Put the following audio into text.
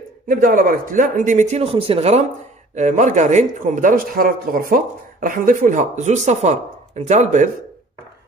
نبدا على بركة الله. عندي 250 غرام مارغرين تكون بدرجة حرارة الغرفة، راح نضيفوا لها زوج صفار نتاع البيض.